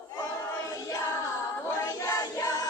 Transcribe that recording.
Ой-я, ой-я-я.